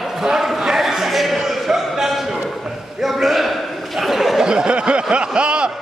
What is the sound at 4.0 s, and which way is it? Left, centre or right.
Chatter, centre.